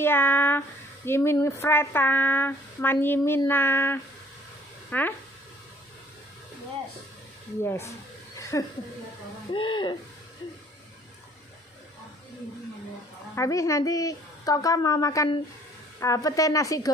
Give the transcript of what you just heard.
啊， Yimin Fred 啊， Man Yimin 啊， Hah? Yes. Yes. Habis nanti Koko mau makan pete nasi.